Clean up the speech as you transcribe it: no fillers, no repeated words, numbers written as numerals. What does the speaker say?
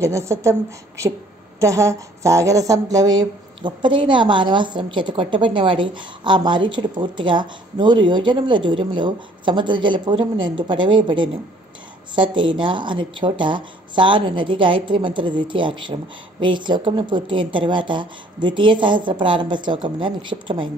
జనసతం క్షిప్త సాగర సంప్లవే. గొప్పదైన ఆ మానవాస్త్రం చేత కొట్టబడిన వాడి ఆ మారీచుడు పూర్తిగా 100 యోజనముల దూరంలో సముద్ర జలపూరమునందు పడవేయబడెను. సతేన అను చోట సానున్నది గాయత్రి మంత్ర ద్వితీయ అక్షరము. 1000 శ్లోకమును పూర్తి అయిన తర్వాత ద్వితీయ సహస్ర ప్రారంభ శ్లోకమున నిక్షిప్తమైంది.